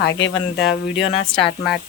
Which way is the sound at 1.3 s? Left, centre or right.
Left.